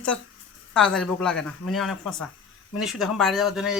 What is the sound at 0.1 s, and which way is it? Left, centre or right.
Speech, centre.